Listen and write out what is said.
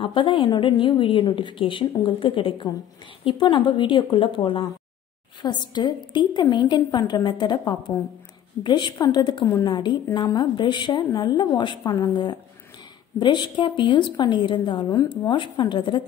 அப்போ தான் என்னோடய new video notification உங்களுக்கு கிடைக்கும். இப்போ நம்ம வீடியோக்குள்ளே போகலாம். ஃபஸ்ட்டு டீத்தை மெயின்டைன் பண்ணுற மெத்தடை பார்ப்போம். ப்ரெஷ் பண்ணுறதுக்கு முன்னாடி நாம் ப்ரெஷ்ஷை நல்லா வாஷ் பண்ணுங்க. Brush gap use பண்ணி இருந்தாலும் வாஷ் பண்ணுறதுல